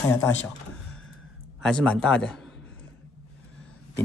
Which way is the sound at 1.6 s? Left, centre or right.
Centre.